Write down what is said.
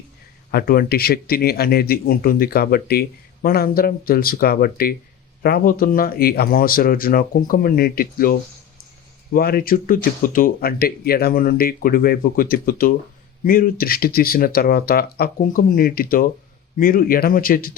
అటువంటి శక్తిని అనేది ఉంటుంది కాబట్టి మన అందరం తెలుసు. కాబట్టి రాబోతున్న ఈ అమావాస్య రోజున కుంకుమ నీటిలో వారి చుట్టూ తిప్పుతూ, అంటే ఎడమ నుండి కుడివైపుకు తిప్పుతూ మీరు దృష్టి తీసిన తర్వాత ఆ కుంకుమ నీటితో మీరు ఎడమ చేతితో.